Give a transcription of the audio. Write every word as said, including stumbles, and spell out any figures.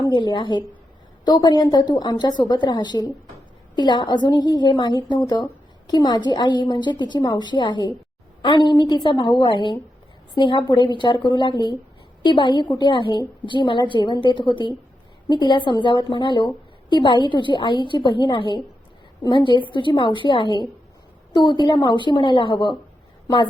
गेले आहेत, तोपर्यंत तू आमच्यासोबत राहशील. तिला अजूनही हे माहीत नव्हतं की माझी आई म्हणजे तिची मावशी आहे आणि मी तिचा भाऊ आहे. स्नेहा पुढे विचार करू लागली, ती बाई कुठे आहे जी मला जेवण देत होती? मी तिला समजावत म्हणालो, ती बाई तुझी आईची बहीण आहे, म्हणजेच तुझी मावशी आहे. तू तिला मावशी म्हणायला हवं. माझा.